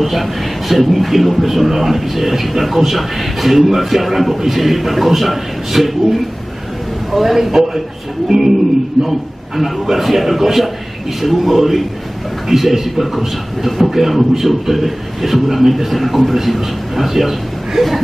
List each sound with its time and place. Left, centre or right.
0.0 s a man's voice: centre
9.0 s a man's voice: centre
9.6 s a man's voice: centre